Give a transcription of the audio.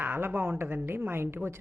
చాలా బాగుంటుందండి. మా ఇంటికి వచ్చిన.